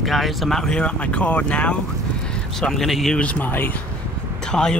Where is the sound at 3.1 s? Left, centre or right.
Left.